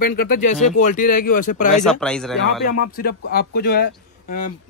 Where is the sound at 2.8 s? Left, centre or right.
Left.